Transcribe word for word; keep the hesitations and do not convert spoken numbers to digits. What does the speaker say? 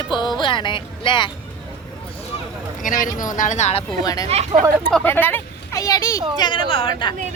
പോവുകയാണ് അല്ലേ? അങ്ങനെ ഒരു മൂന്നാള് നാളെ പോവാണ്. എന്താണ് അയ്യടി, ഇജ്ജ് അങ്ങനെ പോവണ്ട.